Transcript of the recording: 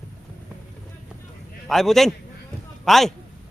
ไปปูติน ไป